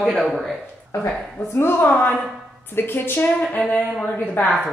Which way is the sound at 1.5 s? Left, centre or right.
Left.